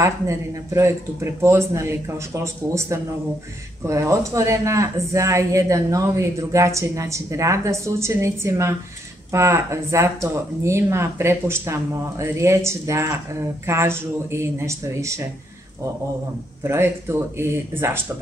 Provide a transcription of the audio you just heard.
Partneri na projektu prepoznali kao školsku ustanovu koja je otvorena za jedan novi, drugačiji način rada s učenicima, pa zato njima prepuštamo riječ da kažu i nešto više o ovom projektu i zašto.